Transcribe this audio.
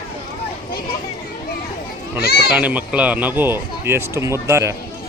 ನೋಡಿ, ಪುಟಾಣಿ ಮಕ್ಕಳ ನಗು ಎಷ್ಟು ಮುದ್ದ.